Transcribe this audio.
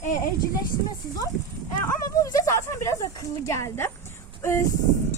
Evcilleştirmesi zor. Ama bu bize zaten biraz akıllı geldi.